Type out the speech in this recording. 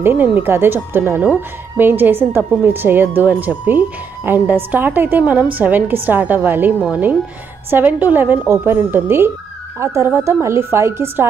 నేను మీకు అదే చెప్తున్నాను, మేము చేసిన తప్పు మీరు చేయొద్దు అని చెప్పి. అండ్ స్టార్ట్ అయితే మనం 7కి స్టార్ట్ అవ్వాలి. Morning 7 to 11 open ఉంటుంది. ఆ తర్వాత మళ్ళీ 5కి స్టార్ట్.